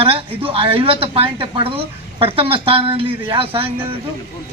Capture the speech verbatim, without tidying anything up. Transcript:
ಇದು ಐವತ್ತು ಪಾಯಿಂಟ್ ಪಡೆದು ಪ್ರಥಮ ಸ್ಥಾನದಲ್ಲಿ ಇದೆ. ಯಾವ ಸಾಂಗ್ ಅದು?